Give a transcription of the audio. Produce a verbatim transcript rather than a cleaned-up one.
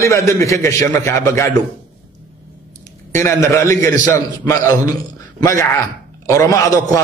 Baa dembi ka gasheen marka Abagaadhow inaadna raalli gelisaan magaca Oromo adoo ku.